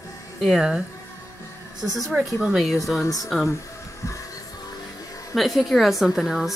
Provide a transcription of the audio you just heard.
Yeah. So this is where I keep all my used ones. Might figure out something else.